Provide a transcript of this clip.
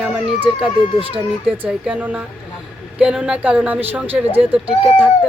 আমার নিজের কাঁধে দোষটা নিতে চাই, কেননা কারণ আমি সংসারে যেহেতু টিকে থাকতে।